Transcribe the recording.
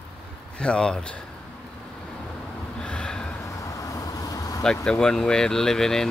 God. Like the one we're living in